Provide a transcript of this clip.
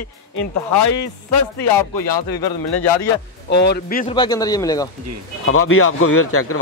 इंतहाई सस्ती आपको यहाँ से व्यूअर्स मिलने जा रही है और 20 रुपए के अंदर ये मिलेगा जी। हवा भी आपको व्यूअर चेक करवा।